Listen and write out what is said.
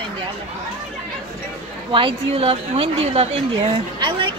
India. Why do you love, when do you love India? I like